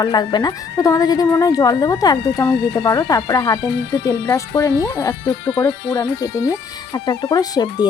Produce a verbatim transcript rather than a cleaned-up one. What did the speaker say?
লাগবে না। তো তোমাদের যদি মনে হয় জল দেবো তো এক দু চামচ দিতে পারো। তারপরে হাতে একটু তেল ব্রাশ করে নিয়ে একটু একটু করে পুর আমি কেটে নিয়ে একটা একটা করে শেপ দিয়ে।